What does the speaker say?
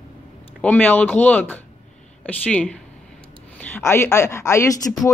Oh, Malik, look. I see. I used to put.